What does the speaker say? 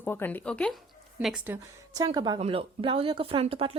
Okay, next చంక భాగంలో blouse యొక్క ఫ్రంట్ పార్ట్లో.